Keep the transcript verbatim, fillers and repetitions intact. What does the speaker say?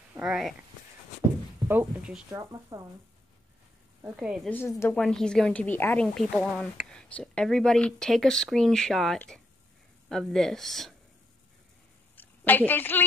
Alright. Oh, I just dropped my phone. Okay, this is the one he's going to be adding people on. So everybody take a screenshot of this. Okay. I physically.